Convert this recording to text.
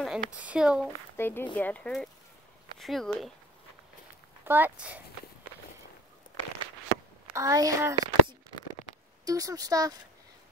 Until they do get hurt, truly. But I have to do some stuff.